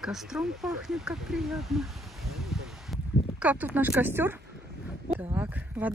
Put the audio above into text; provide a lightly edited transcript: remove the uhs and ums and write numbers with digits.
Костром пахнет, как приятно. Как тут наш костер? Так, вода.